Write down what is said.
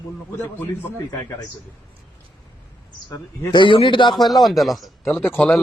बोलू नको, ते पोलीस बघतील काय करायचं ते. तर हे ते युनिट दाखवायला लावा ना त्याला, त्याला ते खोलायला.